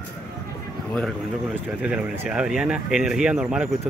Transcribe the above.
Estamos recorriendo con los estudiantes de la Universidad Javeriana. Energía normal, acueducto.